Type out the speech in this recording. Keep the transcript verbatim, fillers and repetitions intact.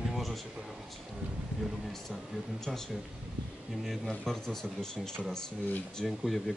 Nie może się pojawić w wielu miejscach w jednym czasie. Niemniej jednak bardzo serdecznie jeszcze raz dziękuję.